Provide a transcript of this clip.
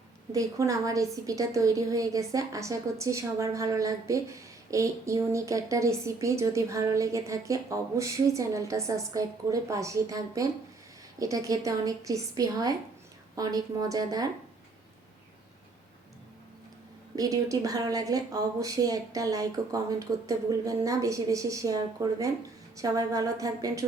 দেখুন আমার রেসিপিটা তৈরি হয়ে গেছে। আশা করছি সবার ভালো লাগবে। এই ইউনিক একটা রেসিপি যদি ভালো লেগে থাকে অবশ্যই চ্যানেলটা সাবস্ক্রাইব করে পাশেই থাকবেন। এটা খেতে অনেক ক্রিস্পি হয়, অনেক মজাদার। ভিডিওটি ভালো লাগলে অবশ্যই একটা লাইক ও কমেন্ট করতে ভুলবেন না, বেশি বেশি শেয়ার করবেন। সবাই ভালো থাকবেন।